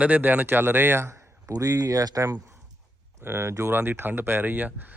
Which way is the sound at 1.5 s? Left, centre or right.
Right.